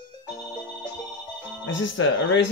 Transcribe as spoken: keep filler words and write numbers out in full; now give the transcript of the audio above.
My sister, a raising.